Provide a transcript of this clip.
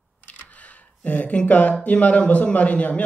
예, 그러니까 이 말은 무슨 말이냐면.